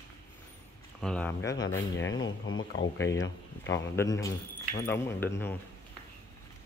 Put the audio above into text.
Họ làm rất là đơn giản luôn, không có cầu kỳ đâu, toàn là đinh không, nó đóng bằng đinh thôi.